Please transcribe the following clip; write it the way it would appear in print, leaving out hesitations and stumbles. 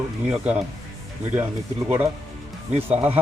మీ యొక్క మీడియా మిత్రులు కూడా మీ సలహా.